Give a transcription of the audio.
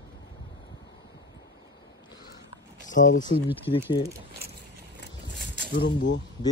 Sağlıksız bitkideki durum bu.